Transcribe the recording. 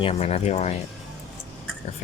เงียบมานะพี่อ้อย กาแฟ